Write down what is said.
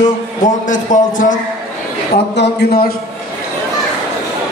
Muhammed Balta, Adnan Günar.